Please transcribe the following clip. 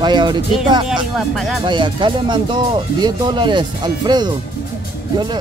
Vaya, ahorita. Vaya, acá le mandó 10 dólares Alfredo.